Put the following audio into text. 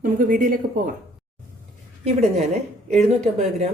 നമുക്ക് വീഡിയോയിലേക്ക് പോകാം. ഇവിടെ ഞാൻ 750 ഗ്രാം.